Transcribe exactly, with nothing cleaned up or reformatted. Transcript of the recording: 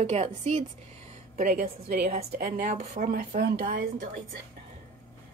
Took out the seeds, but I guess this video has to end now before my phone dies and deletes it.